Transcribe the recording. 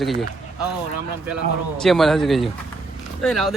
આવો, રામ રામ પેલા કરો. ચે મને હજુ કહીજો. એ રાવ.